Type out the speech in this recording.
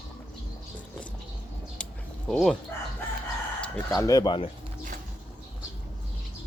โอ้ย ไปการเลยบาดเนี่ย